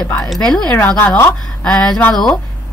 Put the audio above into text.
ပါတယ်။ Value error ကတော့ကျမတို့